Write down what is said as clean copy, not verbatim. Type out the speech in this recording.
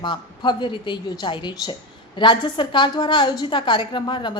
ભવ્ય રીતે યોજાઈ રહી છે. રાજ્ય સરકાર દ્વારા આયોજિત આ કાર્યક્રમમાં રમત